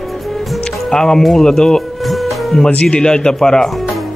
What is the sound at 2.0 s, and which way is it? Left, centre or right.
Music, centre.